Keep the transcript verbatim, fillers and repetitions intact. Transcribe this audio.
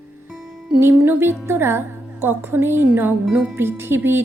নিম্নবিত্তরা কখনোই নগ্ন পৃথিবীর।